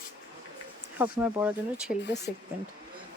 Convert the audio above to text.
সবসময় পরার জন্য ছেলেদের সেগমেন্ট।